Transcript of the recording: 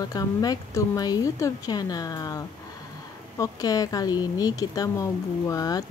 Welcome back to my YouTube channel. Oke, kali ini kita mau buat